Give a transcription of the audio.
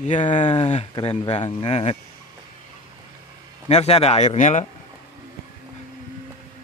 Ya, keren banget. Ini harusnya ada airnya loh.